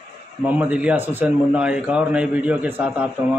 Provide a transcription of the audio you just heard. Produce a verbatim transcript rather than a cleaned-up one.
मोहम्मद इलियास हुसैन मुन्ना एक और नई वीडियो के साथ आप तमाम।